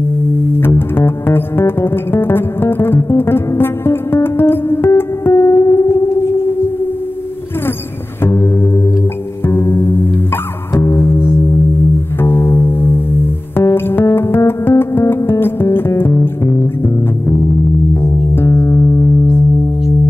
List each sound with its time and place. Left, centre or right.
0.2 s music: left
5.3 s music: left
8.2 s music: left
9.5 s music: left
18.0 s music: left